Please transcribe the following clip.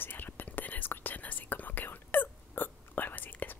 Si de repente escuchan así como que un o algo así, es.